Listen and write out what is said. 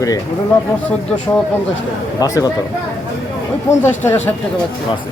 ওটা হলো আপনার 1450 টাকা। বাসে কত? ওই 50 টাকা 60 টাকা পাচ্ছে। বাসে।